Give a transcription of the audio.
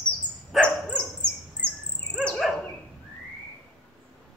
(no speech)